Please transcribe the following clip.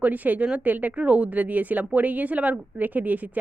করি, সেই জন্য তেলটা একটু রৌদ্রে দিয়েছিলাম, পড়ে গিয়েছিলাম আর রেখে দিয়ে এসেছি।